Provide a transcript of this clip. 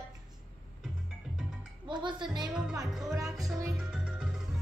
What was the name of my code actually?